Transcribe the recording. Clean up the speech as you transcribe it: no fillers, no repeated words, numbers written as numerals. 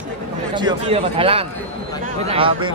Campuchia và Thái Lan. Bên này. À, bên.